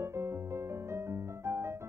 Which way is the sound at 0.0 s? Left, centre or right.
Right.